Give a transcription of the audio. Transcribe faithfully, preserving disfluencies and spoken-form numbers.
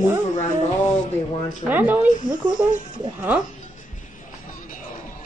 Move around all they want. Not only look what I, huh?